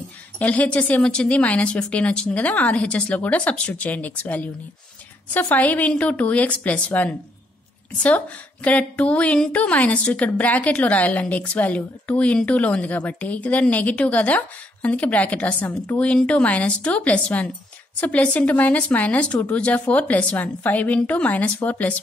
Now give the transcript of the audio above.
LHS ఏమొచ్చింది? -15 వచ్చింది కదా. ఆర్హెచ్ఎస్లో కూడా సబ్స్టిట్యూట్ చేయండి ఎక్స్ వాల్యూని. So 5 into 2x plus 1. So ఇక్కడ 2 ఇంటూ -2, ఇక్కడ బ్రాకెట్లో రాయాలండి. X value 2 ఇంటూలో ఉంది కాబట్టి, ఇక్కడ నెగిటివ్ కదా, అందుకే బ్రాకెట్ రాస్తాం. 2 into -2 plus 1. So plus into minus minus, 2 2 జా 4 plus 1, 5 into -4 plus.